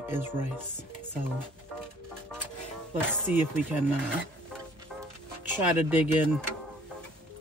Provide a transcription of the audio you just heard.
Is rice. So let's see if we can try to dig in.